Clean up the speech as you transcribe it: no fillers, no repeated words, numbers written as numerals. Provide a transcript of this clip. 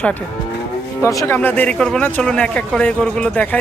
হাটে। দর্শক, আমরা দেরি করব না, চলুন এক এক করে এই গরুগুলো দেখাই।